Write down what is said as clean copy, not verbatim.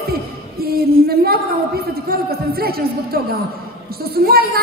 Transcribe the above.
I ne mogu vam opisati koliko sam srećna zbog toga što su moji.